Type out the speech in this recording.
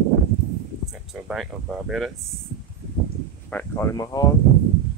Central Bank of Barbados, Bank Colimore Hall.